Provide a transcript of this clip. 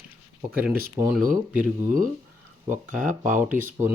ఒక 2 స్పూన్లు పెరుగు, ఒక పావు టీ స్పూన్.